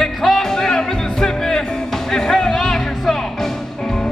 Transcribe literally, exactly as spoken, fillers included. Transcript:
In Clarksdale, Mississippi, and Helena, Arkansas.